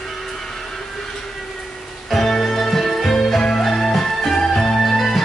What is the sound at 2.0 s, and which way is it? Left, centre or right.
Music, centre.